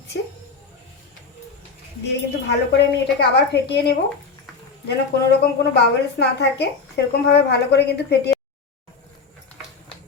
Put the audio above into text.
দিয়ে কিন্তু ভালো করে আমি এটাকে আবার ফেটিয়ে নেব, যেন কোনো রকম কোনো বাবলস না থাকে, সেরকমভাবে ভালো করে কিন্তু ফেটিয়ে।